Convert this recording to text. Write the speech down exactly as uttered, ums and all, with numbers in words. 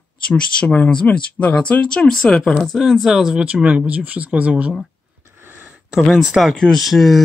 Czymś trzeba ją zmyć. Dobra, coś, czymś sobie poradzę, więc zaraz wrócimy, jak będzie wszystko założone. To więc tak, już.